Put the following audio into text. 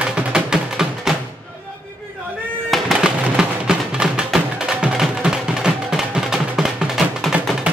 (no speech)